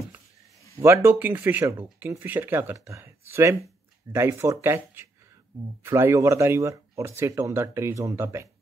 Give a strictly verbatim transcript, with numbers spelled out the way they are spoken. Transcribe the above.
What do kingfisher do? Kingfisher क्या करता है? Swim, dive for catch, fly over the river और sit on the trees on the bank.